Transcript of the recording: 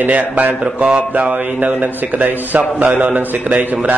អ្នកបានប្រកបដោយនៅនឹងសេចក្តីសុខ ដោយនៅនឹងសេចក្តីចម្រើន។